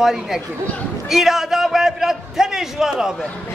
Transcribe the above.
Nekin. Îrada we bira tenê ji we re be.